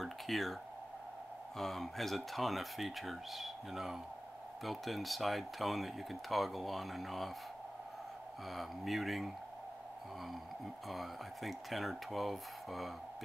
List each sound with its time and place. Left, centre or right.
0.0 s a sound: centre
1.6 s speech: centre
8.5 s speech: centre
10.9 s speech: centre